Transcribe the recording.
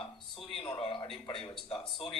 சூரியனோட அடிப்படையை வச்சுதான். சூரியன்.